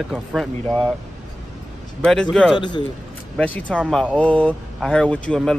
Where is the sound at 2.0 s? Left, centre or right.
Centre.